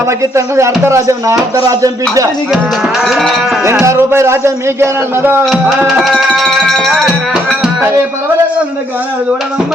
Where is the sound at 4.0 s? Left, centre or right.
Right.